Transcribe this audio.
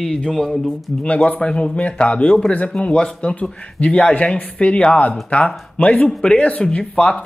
De um negócio mais movimentado. Eu, por exemplo, não gosto tanto de viajar em feriado, tá? Mas o preço, de fato,